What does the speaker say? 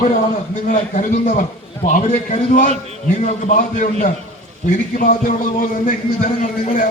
അവരാണ് നിങ്ങളെ കരുതുന്നവർ. അപ്പൊ അവരെ കരുതുവാൻ നിങ്ങൾക്ക് ബാധ്യതയുണ്ട്. എനിക്ക് ബാധ്യതയുള്ളതുപോലെ തന്നെ ഇന്ന് ജനങ്ങൾ നിങ്ങളെ.